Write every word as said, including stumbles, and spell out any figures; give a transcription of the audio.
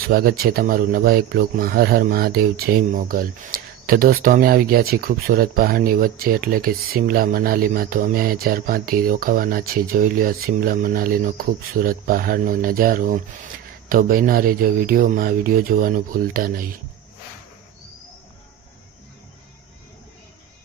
સ્વાગત છે તમારું નવા એક બ્લોગમાં. હર હર મહાદેવ, જય મોગલ. તો દોસ્તો, અમે આવી ગયા છીએ ખૂબસૂરત પહાડની વચ્ચે, એટલે કે શિમલા મનાલીમાં. તો અમે અહીંયા ચાર પાંચ દી રોકાવાના છીએ. જોઈ લ્યો આ શિમલા મનાલીનો ખૂબસૂરત પહાડનો નજારો. તો બન્યા રહેજો વિડીયોમાં, વિડીયો જોવાનું ભૂલતા નહીં.